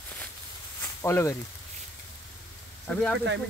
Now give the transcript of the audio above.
ओलिवेरी। अभी आप इसको।